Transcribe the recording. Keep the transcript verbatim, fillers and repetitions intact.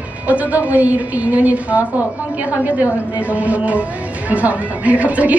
어쩌다 보니 이렇게 인연이 닿아서 함께 하게 되었는데 너무너무 감사합니다. 갑자기.